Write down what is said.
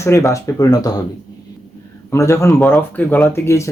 বাষ্পে পরিণত হবে। আমরা যখন বরফকে গলাতে গিয়েছিলাম।